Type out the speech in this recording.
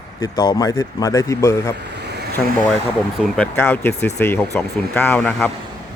ติดต่อมาได้ที่เบอร์ครับ ช่างบอยครับผม 0897446209 นะครับ